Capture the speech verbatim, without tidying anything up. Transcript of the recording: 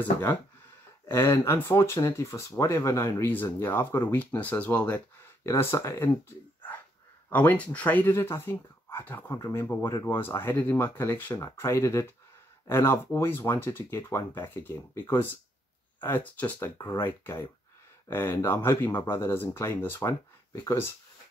Ago. And unfortunately, for whatever known reason, yeah, I've got a weakness as well that, you know, so, and I went and traded it, I think. I can't remember what it was. I had it in my collection. I traded it. And I've always wanted to get one back again because it's just a great game. And I'm hoping my brother doesn't claim this one because